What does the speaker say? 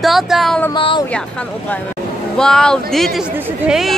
Dat daar allemaal, ja, gaan opruimen. Wauw, dit is dus het hele.